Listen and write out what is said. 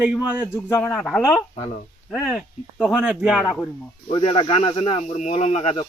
দেখিম যে যুগ জামানা ভালো। ভালো। হ্যাঁ, তখন বিয়াটা করিম। ওই যে একটা গান আছে না, মোর মলম লাগা।